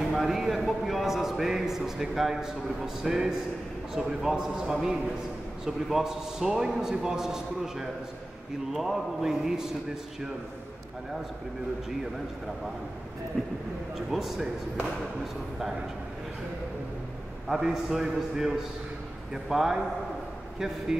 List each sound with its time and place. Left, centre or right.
0.1 s a sound: centre
3.0 s a man's voice: centre
13.9 s a man's voice: centre
17.5 s a man's voice: centre